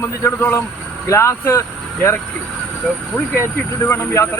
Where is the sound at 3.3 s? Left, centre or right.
Left.